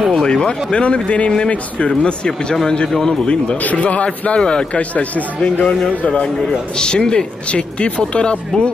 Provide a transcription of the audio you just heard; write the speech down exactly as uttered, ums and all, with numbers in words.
Olayı var. Ben onu bir deneyimlemek istiyorum. Nasıl yapacağım? Önce bir onu bulayım da. Şurada harfler var arkadaşlar. Şimdi siz beni görmüyorsunuz da ben görüyorum. Şimdi çektiği fotoğraf bu.